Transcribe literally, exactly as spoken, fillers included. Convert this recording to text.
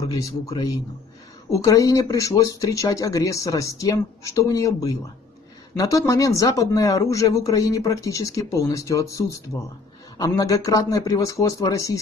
Вторглись в Украину. Украине пришлось встречать агрессора с тем, что у нее было. На тот момент западное оружие в Украине практически полностью отсутствовало, а многократное превосходство российских